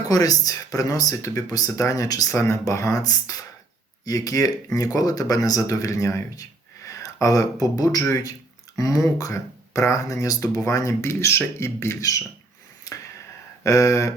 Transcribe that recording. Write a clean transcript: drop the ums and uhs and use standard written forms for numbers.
Користь приносить тобі посідання численних багатств, які ніколи тебе не задовільняють, але побуджують муки, прагнення здобування більше і більше.